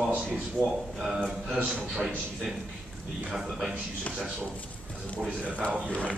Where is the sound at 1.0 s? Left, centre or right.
Centre.